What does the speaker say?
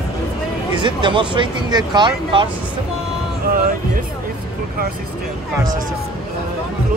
Is it demonstrating the car system? Yes, it's full car system. Car system.